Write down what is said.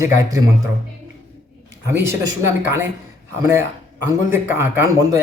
গায়ত্রী মন্ত্র। আমি সেটা শুনে আমি কানে মানে আঙ্গুল দিয়ে কান বন্ধ।